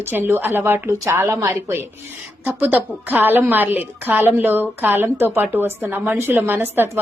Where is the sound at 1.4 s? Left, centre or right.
Right.